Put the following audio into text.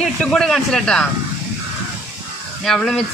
ഇട്ടും കൂടെ കാണിച്ചിട്ടാ. ഞാൻ അവളെ വെച്ച്.